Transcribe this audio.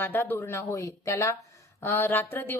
बाधा दूर न होई त्याला रात्र दिवस.